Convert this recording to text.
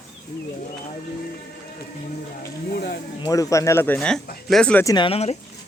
మూడు పందాలకు పోయినా. ప్లేసులు వచ్చినాయా మరి?